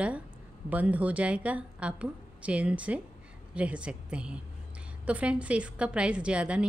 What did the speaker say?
बंद हो जाएगा, आप चैन से रह सकते हैं। तो फ्रेंड्स, इसका प्राइस ज़्यादा नहीं।